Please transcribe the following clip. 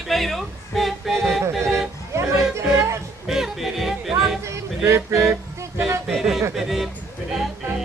Meedoen? Piep, piep.